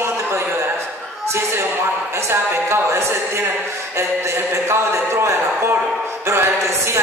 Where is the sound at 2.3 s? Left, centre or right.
Right.